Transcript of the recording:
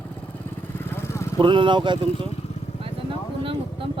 पूर्ण नाव काय तुमचं? माझं नाव पूनम उत्तम.